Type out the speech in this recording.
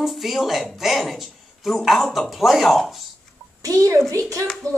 Field advantage throughout the playoffs. Peter, be careful.